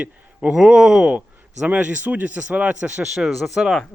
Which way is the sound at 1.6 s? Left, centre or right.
Centre.